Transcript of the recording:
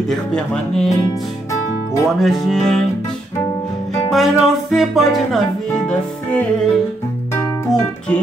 Líder permanente, o homem é gente, mas não se pode na vida ser o que.